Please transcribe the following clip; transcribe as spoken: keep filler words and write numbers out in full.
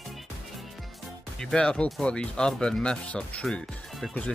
You better hope all these urban myths are true, because